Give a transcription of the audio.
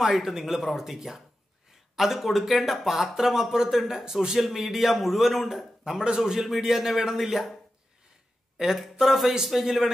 നിങ്ങൾ പ്രവർത്തിക്കുക. അത് കൊടുക്കേണ്ട പാത്രം അപ്പുറത്തുണ്ട്, സോഷ്യൽ മീഡിയ മുഴുവനുണ്ട്. നമ്മുടെ സോഷ്യൽ മീഡിയ തന്നെ വേണമെന്നില്ല, എത്ര ഫേസ് പേജിൽ വേണമെങ്കിലും.